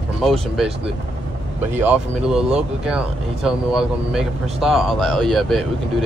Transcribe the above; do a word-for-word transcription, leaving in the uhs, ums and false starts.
Promotion basically. But he offered me the little local account and he told me what I was gonna be making per stop. I was like, oh yeah, bet we can do that.